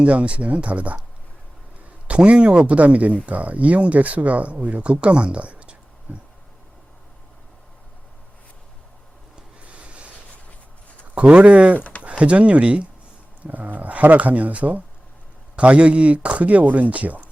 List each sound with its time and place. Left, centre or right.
0.0 s speech: right
2.0 s speech: right
9.7 s a sound: right
11.1 s speech: right
11.8 s a sound: left
12.0 s speech: right
13.4 s speech: right